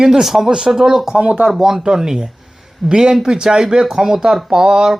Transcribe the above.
কিন্তু সমস্যাটা হলো ক্ষমতার বন্টন নিয়ে। বিএনপি চাইবে ক্ষমতার পাওয়ার।